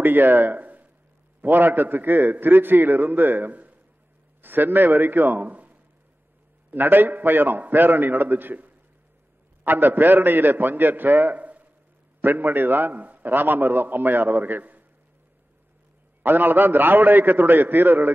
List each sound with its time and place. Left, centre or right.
0.0 s a man's voice: right
16.2 s a man's voice: right